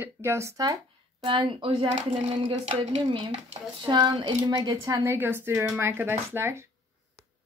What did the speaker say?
Göster. Ben o jel kalemlerini gösterebilir miyim? Göster. Şu an elime geçenleri gösteriyorum arkadaşlar.